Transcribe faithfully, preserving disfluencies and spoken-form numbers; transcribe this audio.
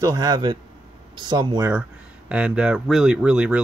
Still have it somewhere, and uh, really, really, really.